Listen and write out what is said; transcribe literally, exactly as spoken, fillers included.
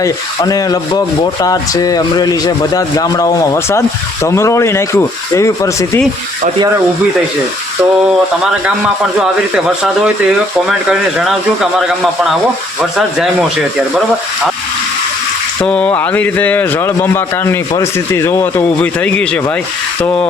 અને લગભગ બોટાદ છે, અમરેલી છે, બધા જ ગામડાઓમાં વરસાદ ધમરોળી નાખ્યું એવી પરિસ્થિતિ અત્યારે ઊભી થઈ છે. તો તમારા ગામમાં પણ જો આવી રીતે વરસાદ હોય તો એ કોમેન્ટ કરીને જણાવજો કે અમારા ગામમાં પણ આવો વરસાદ જામ્યો છે અત્યારે, બરાબર. તો આવી રીતે જળબંબાકારની પરિસ્થિતિ જોવો તો ઊભી થઈ ગઈ છે ભાઈ. તો.